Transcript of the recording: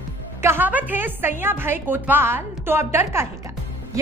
कहावत है सैया भाई कोतवाल तो अब डर काहे का। ये।